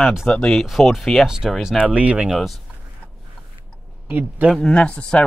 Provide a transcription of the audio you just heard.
That the Ford Fiesta is now leaving us. You don't necessarily